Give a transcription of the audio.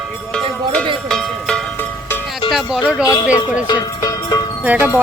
বড় বের করেছে, একটা বড় রথ বের করেছে, একটা বড়।